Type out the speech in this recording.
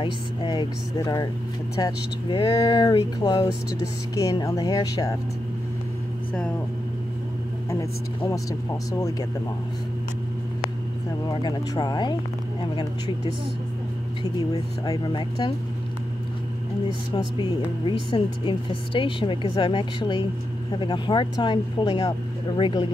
Lice eggs that are attached very close to the skin on the hair shaft. So, and it's almost impossible to get them off. So we're gonna try, and we're gonna treat this piggy with ivermectin. And this must be a recent infestation because I'm actually having a hard time pulling up a wriggly.